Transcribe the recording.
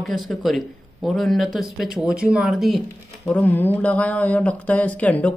के उसके करीब, और उनने तो इस पे चोंच ही मार दी और मुंह लगाया, यार लगता है इसके अंडों।